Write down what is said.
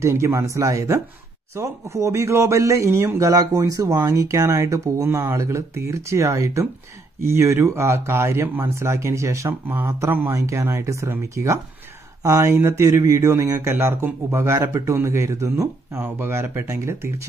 എനിക്ക് മനസ്സിലായത്. സോ ഹുവോബി ഗ്ലോബലിൽ ഇനിയും ഗലാ കോയിൻസ് വാങ്ങിക്കാനായിട്ട് പോകുന്ന ആളുകൾ തീർച്ചയായിട്ടും ഈ ഒരു കാര്യം മനസ്സിലാക്കിയതിന് ശേഷം മാത്രം വാങ്ങിക്കാനായിട്ട് ശ്രമിക്കുക. ഇന്നത്തെ ഒരു വീഡിയോ നിങ്ങൾക്ക് എല്ലാവർക്കും ഉപകാരപ്പെട്ടു എന്ന് കരുതുന്നു. ഉപകാരപ്പെട്ടെങ്കിൽ തീർച്ചയായിട്ടും.